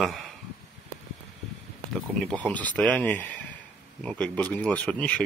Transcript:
В таком неплохом состоянии. Ну, как бы сгнило все днище.